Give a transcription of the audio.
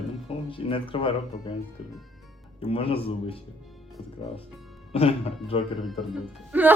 Ну, помовчи. Не відкривай рот, поки я не скажу. І можна зуби ще. Підкрасити. Джокер Віктор Будка.